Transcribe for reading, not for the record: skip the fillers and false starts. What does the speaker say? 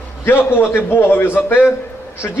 Дякувати Богові за те, що